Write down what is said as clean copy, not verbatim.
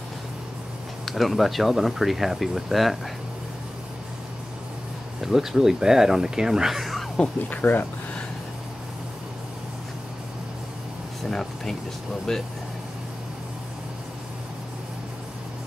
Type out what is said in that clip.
I don't know about y'all, but I'm pretty happy with that. It looks really bad on the camera. Holy crap. Thin out the paint just a little bit.